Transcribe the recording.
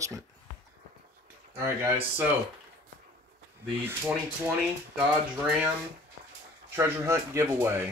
Alright guys, so the 2020 Dodge Ram Treasure Hunt giveaway.